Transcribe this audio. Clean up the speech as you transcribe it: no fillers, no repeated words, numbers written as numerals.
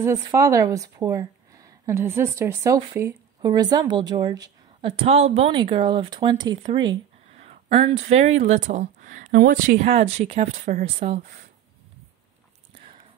His father was poor, and his sister Sophy, who resembled George, a tall, bony girl of 23, earned very little, and what she had she kept for herself.